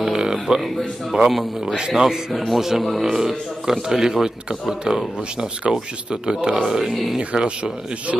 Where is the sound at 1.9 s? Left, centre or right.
Centre.